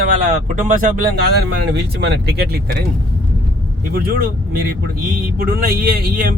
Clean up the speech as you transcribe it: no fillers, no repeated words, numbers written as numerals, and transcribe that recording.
వాళ్ళ కుటుంబ సభ్యులం కాదని మనల్ని పిలిచి మనకు టికెట్లు ఇస్తారే. ఇప్పుడు చూడు మీరు, ఇప్పుడున్న ఈ